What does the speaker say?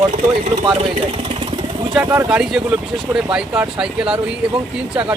গর্ত এগুলো পার হয়ে যায়। দু চাকার গাড়ি যেগুলো, বিশেষ করে বাইকার, সাইকেল আরোহী এবং তিন চাকার।